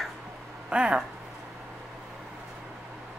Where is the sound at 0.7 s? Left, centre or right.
Centre.